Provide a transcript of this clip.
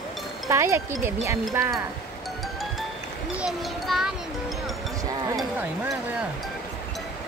ป้าอยากกินเดี๋ยวมีอะมีบา มีอันนี้บ้านในนี้เหรอ ใช่ เฮ้ยมันใสมากเลยอ่ะ